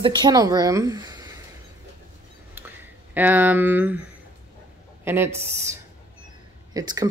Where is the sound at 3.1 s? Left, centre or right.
Centre.